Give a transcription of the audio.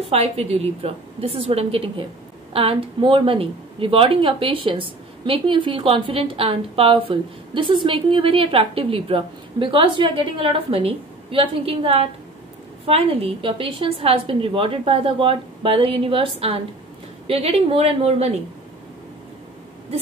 Fight with you, Libra. This is what I'm getting here. And more money, rewarding your patience, making you feel confident and powerful. This is making you very attractive, Libra, because you are getting a lot of money. You are thinking that finally your patience has been rewarded by the God, by the universe, and you are getting more and more money. This